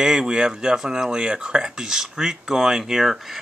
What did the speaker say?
We have definitely a crappy streak going here.